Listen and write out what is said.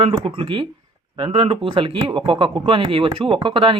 రెండు కుట్లకి, రెండు రెండు పూసలకి ఒక్కొక్క కుట్టు అనేది వేయవచ్చు. ఒక్కొక్క దానికి.